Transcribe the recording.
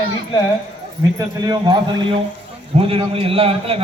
வீட்டுல மித்தத்திலையும் வாசல்லையும் பூஜை ரூம்லையும் எல்லா இடத்துலயும்.